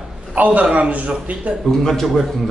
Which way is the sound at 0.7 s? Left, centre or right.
Right.